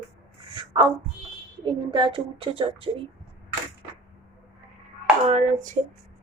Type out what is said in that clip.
আউ, এখানটা আছে উচ্ছে চচ্চড়ি, আর আছে।